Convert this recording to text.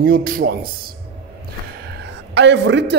Neutrons. I have written